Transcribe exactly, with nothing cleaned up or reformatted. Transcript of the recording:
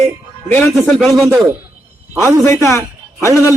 ಮೇಲಂತಸ್ತಲ್ಲಿ ಬೆಳೆದು ಬಂದವರು. ಆದ್ರೂ ಸಹಿತ ಹಳ್ಳದಲ್ಲಿ.